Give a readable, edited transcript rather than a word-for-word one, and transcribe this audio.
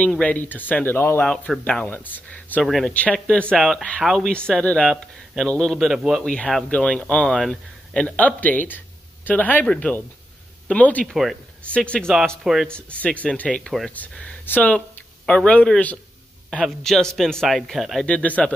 Ready to send it all out for balance. So we're going to check this out, how we set it up, and a little bit of what we have going on. An update to the hybrid build. The multiport, 6 exhaust ports, 6 intake ports. So our rotors have just been side cut. I did this up.